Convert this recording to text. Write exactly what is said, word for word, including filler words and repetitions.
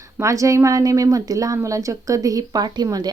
माझी आई मला नेहमी म्हणते, लहान मुलांच्या कधीही पाठीमध्ये.